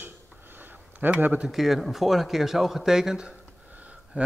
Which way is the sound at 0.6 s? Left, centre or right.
Right.